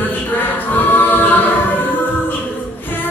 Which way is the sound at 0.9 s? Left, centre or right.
Left.